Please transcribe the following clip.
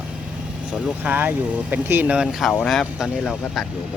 สวนลูกค้าอยู่เป็นที่เนินเขานะครับ ตอนนี้เราก็ตัดอยู่บ